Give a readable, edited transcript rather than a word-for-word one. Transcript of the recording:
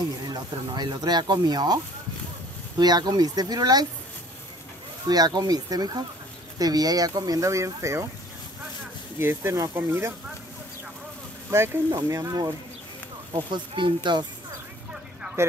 Viene el otro, no, el otro ya comió. ¿Tú ya comiste, Firulais? ¿Tú ya comiste, mijo? Te vi allá comiendo bien feo. Y este no ha comido. ¿Verdad que no, mi amor? Ojos pintos.